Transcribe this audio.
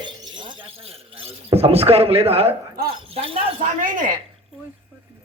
సంస్కారం లేదా? దండాలు స్వామిని.